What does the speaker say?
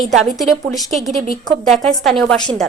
এই দাবি তুলে পুলিশকে ঘিরে বিক্ষোভ দেখায় স্থানীয় বাসিন্দারা।